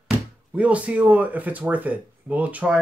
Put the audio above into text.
We will see if it's worth it. We'll try